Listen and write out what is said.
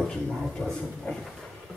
Mat.